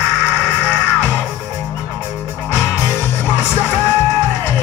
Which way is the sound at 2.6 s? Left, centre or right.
Left.